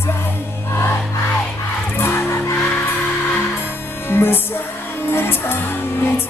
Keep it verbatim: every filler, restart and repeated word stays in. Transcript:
ใจ เมื่อฉันนั้นทำให้